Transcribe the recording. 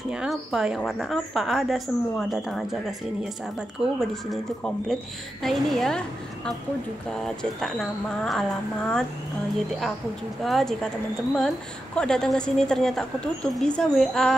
Apa, yang warna apa, ada semua. Datang aja ke sini ya sahabatku, di sini itu komplit. Nah ini ya, aku juga cetak nama, alamat, YTA aku juga. Jika teman-teman kok datang ke sini ternyata aku tutup, bisa WA.